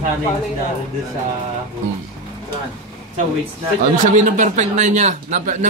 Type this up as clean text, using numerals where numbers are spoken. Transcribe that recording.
Sanay na si Daryl doon sa weights na. Ibig sabihin ng perfect na niya. Na